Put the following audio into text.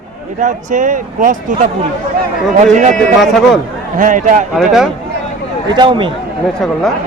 এটা হচ্ছে ক্রস তোতাপুরি। মা ছাগল? হ্যাঁ, এটা। আর এটা? এটাও মেয়ে। মেয়ে ছাগল না?